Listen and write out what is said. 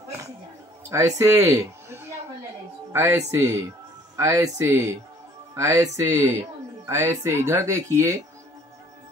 ऐसे ऐसे ऐसे ऐसे ऐसे। इधर देखिए।